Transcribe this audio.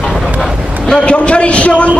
경찰이 지정한.